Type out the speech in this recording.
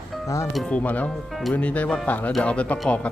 คุณครูมาแล้วอุ้ยอันนี้ได้วาดปากแล้วเดี๋ยวเอาไปประกอบกับ